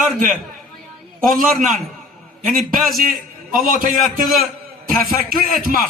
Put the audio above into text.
Onlarla, yəni bəzi Allah yaratdığı təfəkkür etmək.